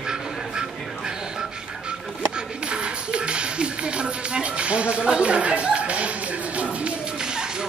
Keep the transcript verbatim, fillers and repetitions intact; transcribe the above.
कौन सा कलर?